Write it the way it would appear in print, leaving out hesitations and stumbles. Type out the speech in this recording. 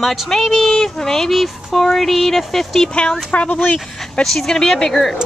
Much, maybe 40 to 50 pounds probably, but she's going to be a bigger.